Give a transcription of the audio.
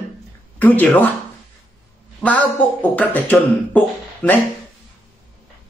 គឺជារដ្ឋបើពួកឧក្រិដ្ឋជនពួកនេះ។